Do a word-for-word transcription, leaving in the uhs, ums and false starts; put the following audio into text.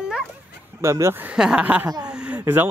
Bơm nước. Giống.